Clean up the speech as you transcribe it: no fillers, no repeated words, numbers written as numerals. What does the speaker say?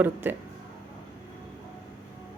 ಬರುತ್ತೆ.